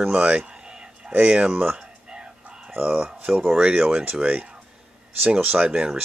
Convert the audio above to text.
My AM Philco radio into a single sideband.